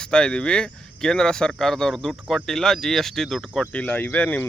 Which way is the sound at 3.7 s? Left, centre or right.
Left.